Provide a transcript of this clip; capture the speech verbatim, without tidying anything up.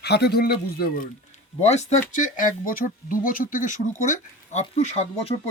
হাতে ধরলে বুঝতে পারবেন। বয়স থাকছে এক বছর, দু বছর থেকে শুরু করে আপ টু সাত বছর।